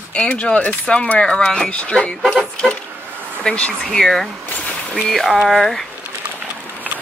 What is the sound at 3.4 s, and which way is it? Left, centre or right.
Speech, left.